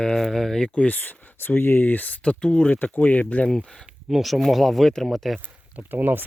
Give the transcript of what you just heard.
Якоїсь своєї статури, такої, блін, ну, що могла витримати. Тобто вона все.